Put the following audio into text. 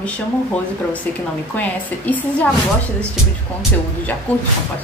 Me chamo Rose, pra você que não me conhece, e se já gosta desse tipo de conteúdo, já curte, compartilha.